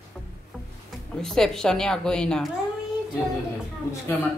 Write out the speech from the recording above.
Reception you are going now. Yes. Which camera?